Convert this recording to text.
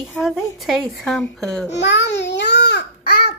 How they taste, huh, Pup? Mom, no, up.